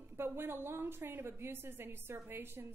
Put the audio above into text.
But when a long train of abuses and usurpations